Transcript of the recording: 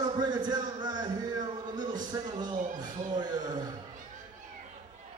Bring it down right here with a little sing-along for you.